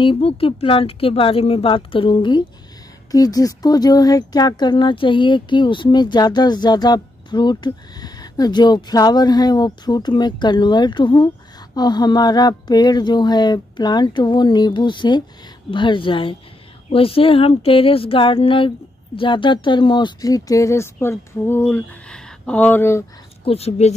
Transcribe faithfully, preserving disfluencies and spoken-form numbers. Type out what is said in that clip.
नींबू के प्लांट के बारे में बात करूंगी कि जिसको जो है क्या करना चाहिए कि उसमें ज़्यादा से ज़्यादा फ्रूट जो फ्लावर हैं वो फ्रूट में कन्वर्ट हों और हमारा पेड़ जो है प्लांट वो नींबू से भर जाए। वैसे हम टेरेस गार्डनर ज़्यादातर मोस्टली टेरेस पर फूल और कुछ।